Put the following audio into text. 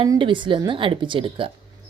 2 വിസിലൊന്ന് അടുപ്പിച്ചെടുക്കുക.